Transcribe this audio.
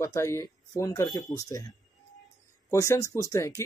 बताइए, फ़ोन करके पूछते हैं, क्वेश्चंस पूछते हैं कि।